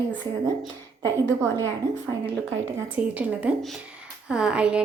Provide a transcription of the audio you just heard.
Use ചെയ്തത്. ഇതുപോലെയാണ് final ലുക്കായിട്ട് ഞാൻ ചെയ്തിട്ടുള്ളത്. ഐലൈനർ.